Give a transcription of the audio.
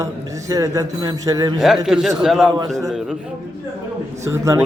Bizi seyreden tüm hemşerilerimizin ne türlü sıkıntıları Herkese selam varsa söylüyoruz. sıkıntılarını.